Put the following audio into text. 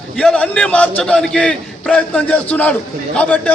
ఇలా అన్ని మార్చడానికి ప్రయత్నం చేస్తున్నాడు. కాబట్టి.